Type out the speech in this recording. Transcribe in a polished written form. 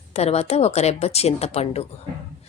తర్వాత ఒక రెబ్బ చింతపండు.